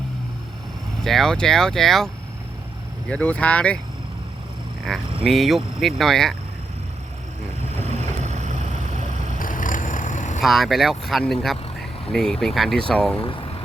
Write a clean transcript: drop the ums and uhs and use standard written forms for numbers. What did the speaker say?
แจ๋วแจ๋วแจ๋ว เดี๋ยวดูทางดิ อ่ะมียุบนิดหน่อยฮะ ผ่านไปแล้วคันหนึ่งครับ นี่เป็นคันที่สอง